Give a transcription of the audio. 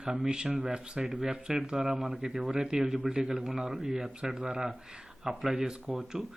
Commission website ద్వారా మనకైతే ఎవరైతే ఎలిజిబిలిటీ కలిగి ఉన్నారో ఈ వెబ్సైట్ ద్వారా అప్లై చేసుకోవచ్చు.